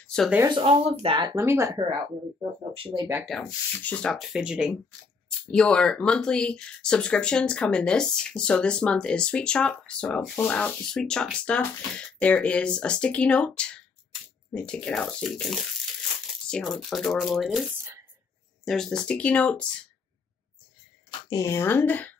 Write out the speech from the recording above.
So there's all of that. Let me let her out. Oh, no, she laid back down. She stopped fidgeting. Your monthly subscriptions come in this. So this month is Sweet Shop. So I'll pull out the Sweet Shop stuff. There is a sticky note. Let me take it out so you can see how adorable it is. There's the sticky notes. And